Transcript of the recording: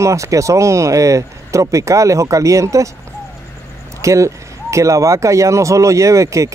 Que son tropicales o calientes, que la vaca ya no solo lleve que